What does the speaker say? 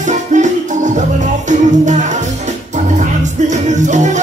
Loving all through the night. By the time the spin is over.